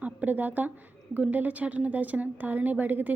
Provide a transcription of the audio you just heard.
అప్పటిదాకా గుండెల చాటున దాచిన తాళిని బయటకు.